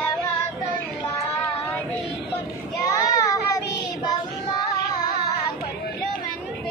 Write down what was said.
يا حبيب الله. كل من.